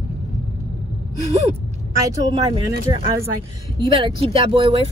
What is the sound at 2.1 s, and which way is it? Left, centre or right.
Speech, centre.